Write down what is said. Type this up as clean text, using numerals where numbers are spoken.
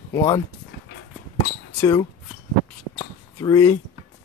1, 2, 3.